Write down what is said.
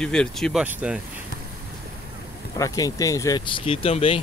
Divertir bastante. Para quem tem jet ski também.